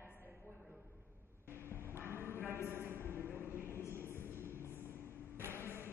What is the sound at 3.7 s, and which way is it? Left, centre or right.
Train, left.